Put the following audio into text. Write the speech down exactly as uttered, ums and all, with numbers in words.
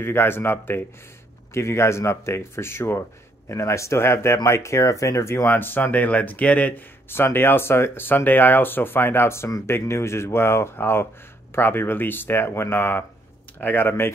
You guys an update. Give you guys an update for sure. And then I still have that Mike Kareff interview on Sunday. Let's get it. Sunday also, Sunday I also find out some big news as well. I'll probably release that when uh, I gotta make